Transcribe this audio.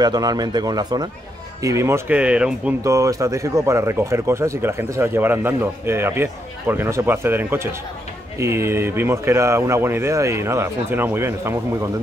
Peatonalmente con la zona y vimos que era un punto estratégico para recoger cosas y que la gente se las llevara andando a pie, porque no se puede acceder en coches. Y vimos que era una buena idea y nada, ha funcionado muy bien, estamos muy contentos.